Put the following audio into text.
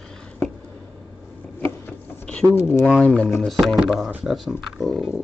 Two linemen in the same box. That's some bull.